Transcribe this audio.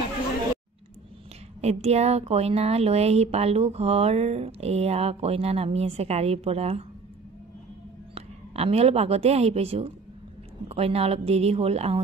এতিয়া কইনা লৈ আহি পালোঁ ঘৰ। এয়া কইনা নামি আছে গাড়ীৰ পৰা। আমি অলপ আগতে আহি পাইছোঁ, কইনা অলপ দেৰি হ'ল আহোঁতে।